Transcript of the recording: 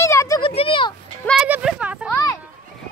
चाचू कुछ नहीं हो, मैं अपने पास। ओए।